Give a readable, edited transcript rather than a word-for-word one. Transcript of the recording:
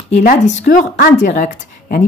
إلى discours indirect، يعني.